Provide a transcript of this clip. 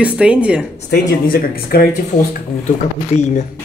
Стэнди? Стэнди, не знаю, как из Gravity Falls, как будто какое-то имя.